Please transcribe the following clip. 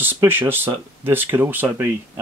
Suspicious that this could also be